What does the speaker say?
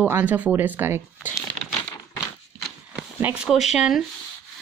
Answer 4 is correct. Next question.